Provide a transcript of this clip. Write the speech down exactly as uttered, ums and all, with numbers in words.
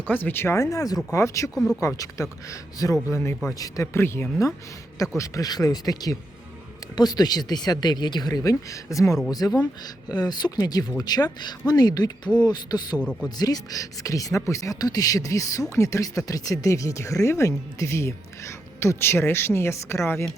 Така звичайна, з рукавчиком. Рукавчик так зроблений, бачите, приємно. Також прийшли ось такі по сто шістдесят дев'ять гривень з морозивом. Е, Сукня дівоча. Вони йдуть по сто сорок, от зріст скрізь написано. А тут іще дві сукні триста тридцять дев'ять гривень, дві. Тут черешні яскраві.